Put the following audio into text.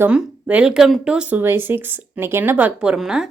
Welcome to சுவை 6. இன்றைக்கி என்ன பார்க்க போகிறோம்னா,